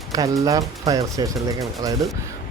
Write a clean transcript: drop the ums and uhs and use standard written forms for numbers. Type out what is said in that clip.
Kallar fire സ്റ്റേഷനിലേക്കാണ്. അതായത്